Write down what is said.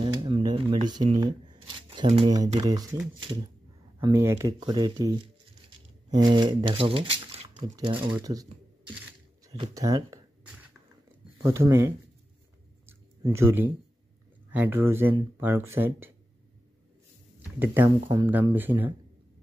আমরা মেডিসিন নিয়ে সামনে হাজির হয়েছি। আমি এক এক করে এটি দেখাবো। এটা অবশ্য সেটা থাক। প্রথমে জলি হাইড্রোজেন পারক্সাইড, এটার দাম কম, দাম বেশি না।